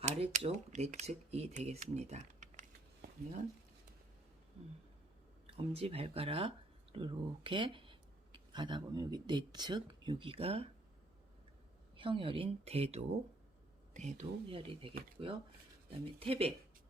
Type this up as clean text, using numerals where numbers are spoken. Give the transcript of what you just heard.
아래쪽 내측이 되겠습니다. 보면 엄지발가락 이렇게 가다 보면 여기 내측 여기가 형혈인 대도혈이 되겠고요. 그 다음에 태백.